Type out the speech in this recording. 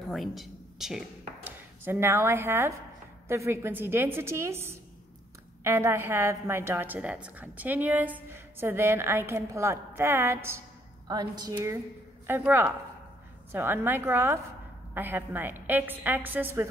0.2. So now I have the frequency densities and I have my data that's continuous. So then I can plot that onto a graph. So on my graph, I have my x-axis with